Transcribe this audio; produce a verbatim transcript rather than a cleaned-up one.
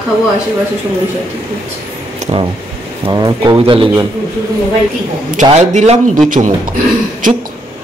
খাবো, আশেপাশে সঙ্গী সাথী খুঁজছি। কবিতা লিখবেন। চায় দিলাম দু চুমুক, চুক।